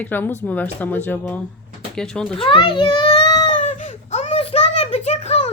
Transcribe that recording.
Tekrar muz mu versem acaba? Geç onu da çıkarayım. Hayır. O muzlar da bize kaldı.